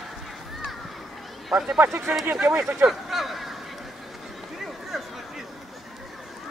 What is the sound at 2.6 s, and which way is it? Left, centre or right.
Speech, right.